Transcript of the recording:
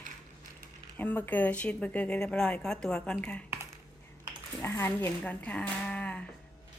แฮมเบอร์เกอร์ชีสเบอร์เกอร์ก็เรียบร้อยขอตัวก่อนค่ะ กินอาหารเย็นก่อนค่ะ